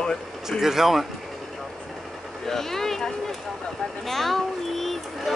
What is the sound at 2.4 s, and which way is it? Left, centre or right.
Speech, centre.